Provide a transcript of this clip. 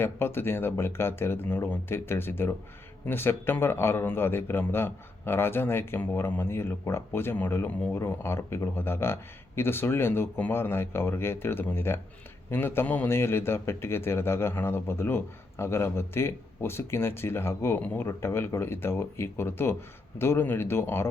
70 ದಿನದ ಬಳಿಕ ತೆರೆದು ನೋಡುವಂತೆ ತಿಳಿಸಿದ್ದರು. ಇನ್ನು ಸೆಪ್ಟೆಂಬರ್ 6ರಂದು ಅದೇ ಗ್ರಾಮದ ರಾಜಾನಾಯ್ಕ್ ಎಂಬುವರ ಮನೆಯಲ್ಲೂ ಕೂಡ ಪೂಜೆ ಮಾಡಲು ಮೂವರು ಆರೋಪಿಗಳು ಹೋದಾಗ ಇದು ಸುಳ್ಳೆಂದು ಕುಮಾರ್ ನಾಯ್ಕ್ ಅವರಿಗೆ ತಿಳಿದು ಬಂದಿದೆ. ಇನ್ನು ತಮ್ಮ ಮನೆಯಲ್ಲಿದ್ದ ಪೆಟ್ಟಿಗೆ ತೆರೆದಾಗ ಹಣದ ಬದಲು ಅಗರಬತ್ತಿ, ಉಸುಕಿನ ಚೀಲ ಹಾಗೂ 3 ಟವೆಲ್ಗಳು ಇದ್ದವು. ಈ ಕುರಿತು ದೂರು ನೀಡಿದ್ದು.